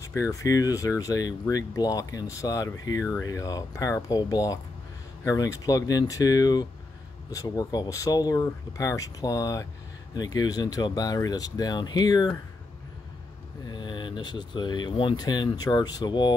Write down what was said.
Spare fuses. There's a rig block inside of here, a PowerPole block. Everything's plugged into. This will work off of solar, the power supply, and it goes into a battery that's down here. And this is the 110 charge to the wall.